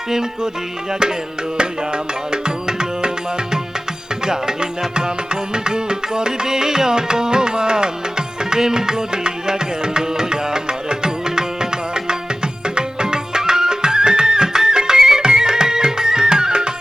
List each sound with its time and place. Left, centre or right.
0.1 s music: right
8.4 s tabla: right
12.6 s music: right